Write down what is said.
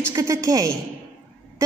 K.